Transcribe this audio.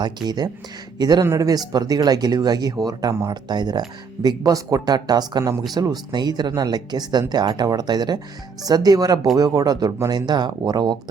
ಬಾಕಿ ಇದೆ. ಇದರ ನಡುವೆ ಸ್ಪರ್ಧಿಗಳ ಗೆಲುವಿಗಾಗಿ ಹೋರಾಟ ಮಾಡ್ತಾ ಇದ್ದಾರೆ. ಬಿಗ್ ಬಾಸ್ ಕೊಟ್ಟ ಟಾಸ್ಕನ್ನು ಮುಗಿಸಲು ಸ್ನೇಹಿತರನ್ನ ಲೆಕ್ಕಿಸದಂತೆ ಆಟವಾಡ್ತಾ ಇದ್ದಾರೆ. ಸದ್ಯ ಇವರ ಭವ್ಯಗೌಡ ದೊಡ್ಡ ಮನೆಯಿಂದ ಹೊರ ಹೋಗ್ತಾ.